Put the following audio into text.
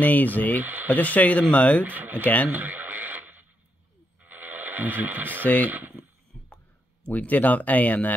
Easy. I'll just show you the mode again. As you can see, we did have AM there,